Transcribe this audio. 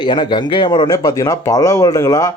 ஏன்னா கங்கை அமரனே பார்த்தீங்கன்னா பல வருடங்களாக